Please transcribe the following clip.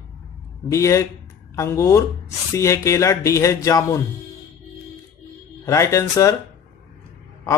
B है अंगूर, सी है केला, डी है जामुन। Right answer.